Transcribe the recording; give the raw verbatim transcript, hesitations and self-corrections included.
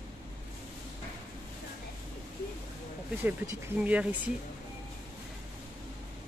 En plus, il y a une petite lumière ici.